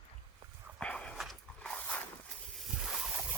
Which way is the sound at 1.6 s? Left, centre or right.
Centre.